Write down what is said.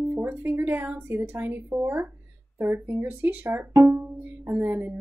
Fourth finger down, see the tiny four, third finger C sharp, and then in